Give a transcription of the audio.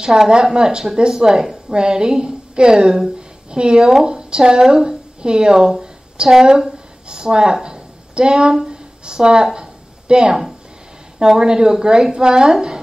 Try that much with this leg. Ready, go. Heel, toe, heel, toe, slap, down, slap, down. Now we're going to do a grapevine.